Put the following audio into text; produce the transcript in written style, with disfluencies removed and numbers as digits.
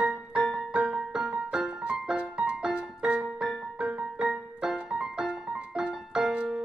(no speech)